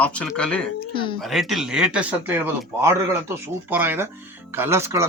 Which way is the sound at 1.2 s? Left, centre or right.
Centre.